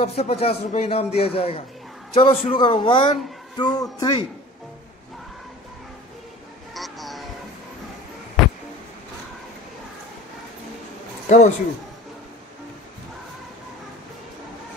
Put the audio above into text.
से 50 रुपये इनाम दिया जाएगा। चलो शुरू करो, 1 2 3। करो शुरू।